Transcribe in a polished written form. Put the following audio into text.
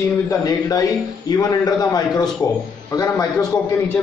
With the naked eye, even under the microscope. अगर हम microscope के नीचे।